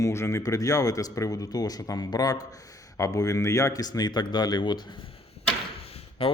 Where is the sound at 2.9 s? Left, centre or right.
Left.